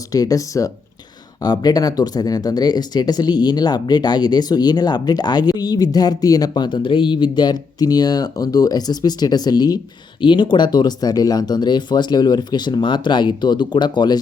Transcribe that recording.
Status ಅಪ್ಡೇಟನ್ನು ತೋರಿಸ್ತಾ ಇದ್ದೇನೆ. ಅಂತಂದರೆ ಸ್ಟೇಟಸಲ್ಲಿ ಏನೆಲ್ಲ ಅಪ್ಡೇಟ್ ಆಗಿದೆ, ಸೊ ಏನೆಲ್ಲ ಅಪ್ಡೇಟ್ ಆಗಿ ಈ ವಿದ್ಯಾರ್ಥಿ ಏನಪ್ಪ ಅಂತಂದರೆ ಈ ವಿದ್ಯಾರ್ಥಿನಿಯ ಒಂದು SSP ಸ್ಟೇಟಸಲ್ಲಿ ಏನೂ ಕೂಡ ತೋರಿಸ್ತಾ ಇರಲಿಲ್ಲ. ಅಂತಂದರೆ first level verification ಮಾತ್ರ ಆಗಿತ್ತು, ಅದು ಕೂಡ ಕಾಲೇಜ್.